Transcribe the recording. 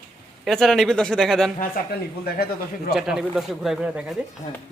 এছাড়া নিবিল দর্শক দেখা দেন। হ্যাঁ, চারটা নিপুল দেখায় তো দর্শক। চারটা নিবিল দর্শক ঘুরাই ফিরে দেখা দিই। হ্যাঁ।